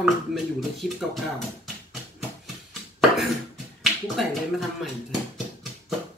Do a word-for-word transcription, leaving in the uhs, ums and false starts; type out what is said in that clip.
มันอยู่ในคลิปเก่าๆ กุ๊กไก่เลยมาทำใหม่จ้ะ